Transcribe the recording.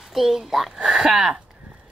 Tidak. Ha.